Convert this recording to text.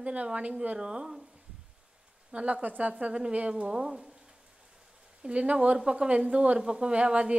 இதில் வணங்கி வரும், நல்லா சத சதன்னு வேகும். இல்லைன்னா ஒரு பக்கம் வெந்தும் ஒரு பக்கம் வேவாது.